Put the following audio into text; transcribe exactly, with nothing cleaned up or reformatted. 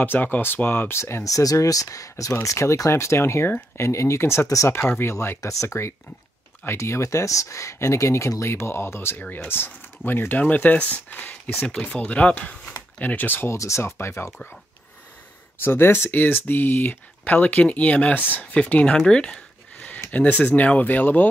Alcohol swabs, and scissors, as well as Kelly clamps down here. And, and you can set this up however you like. That's the great idea with this. And again, you can label all those areas. When you're done with this, you simply fold it up and it just holds itself by Velcro. So this is the Pelican E M S fifteen hundred, and this is now available.